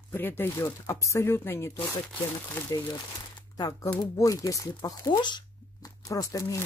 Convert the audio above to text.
Придает. Абсолютно не тот оттенок выдает. Так, голубой, если похож, просто меньше.